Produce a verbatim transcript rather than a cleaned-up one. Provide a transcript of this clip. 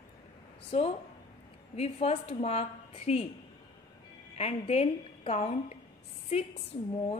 So we first mark three and then count six more.